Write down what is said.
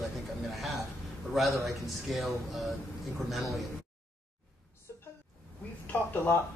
I think I'm going to have, but rather I can scale incrementally. We've talked a lot.